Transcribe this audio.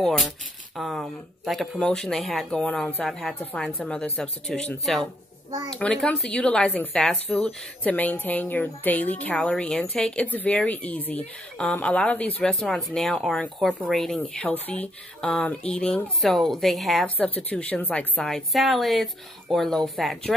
Like a promotion they had going on, so I've had to find some other substitution. So when it comes to utilizing fast food to maintain your daily calorie intake, it's very easy. A lot of these restaurants now are incorporating healthy eating. So they have substitutions like side salads or low-fat.